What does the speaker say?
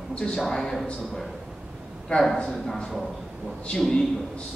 这小孩很有智慧，但是他说我救一个。